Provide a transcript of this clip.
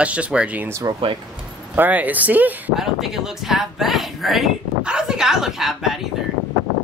Let's just wear jeans real quick. All right, see? I don't think it looks half bad, right? I don't think I look half bad either.